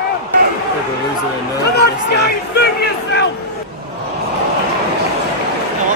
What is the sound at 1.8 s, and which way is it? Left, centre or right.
Speech, left.